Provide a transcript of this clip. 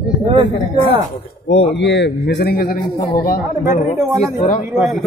वो ये measuring wagering सब होगा। ये थोड़ा।